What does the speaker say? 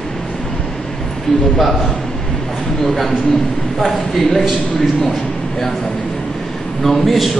Του ΔΟΠΑΤ, αυτού του οργανισμού. Υπάρχει και η λέξη τουρισμός, εάν θα δείτε. Νομίζω